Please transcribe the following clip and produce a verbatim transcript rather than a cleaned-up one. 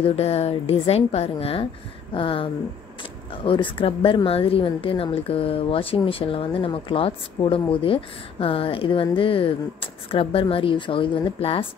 இதோட டிசைன் பாருங்கள், ஒரு ஸ்க்ரப்பர் மாதிரி வந்துட்டு நம்மளுக்கு வாஷிங் மிஷினில் வந்து நம்ம கிளாத்ஸ் போடும்போது இது வந்து ஸ்க்ரப்பர் மாதிரி யூஸ் ஆகும். இது வந்து பிளாஸ்டிக்.